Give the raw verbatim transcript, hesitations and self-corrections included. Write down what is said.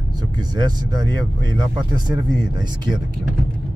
Se eu quisesse, daria ir lá para a terceira avenida, à esquerda aqui, ó.